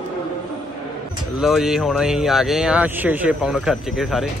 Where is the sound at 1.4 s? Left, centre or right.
Centre.